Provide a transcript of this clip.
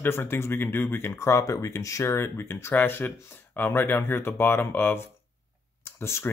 Different things we can do. We can crop it, we can share it, we can trash it. Right down here at the bottom of the screen.